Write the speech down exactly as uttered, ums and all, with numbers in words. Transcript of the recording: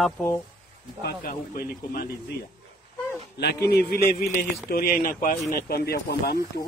Hapo mpaka huko ilikomalizia. Lakini vile vile historia inakwa, inatuambia kwamba mtu.